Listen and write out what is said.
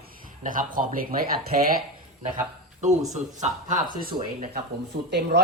นะครับขอบเหล็กไม้อัดแท้นะครับ ตู้สุดสภาพสวยๆนะครับผมสูตรเต็ม